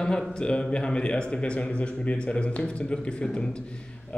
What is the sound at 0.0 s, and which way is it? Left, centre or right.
Speech, centre.